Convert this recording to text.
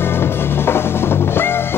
(no speech)